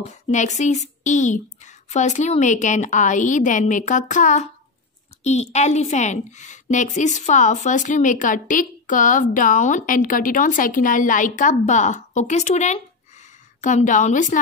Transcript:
Next is E. Firstly you make an I, then make a kha. E, elephant. Next is Fa. Firstly you make a tick, curve down and cut it on second line like a ba. Okay student? Come down with line.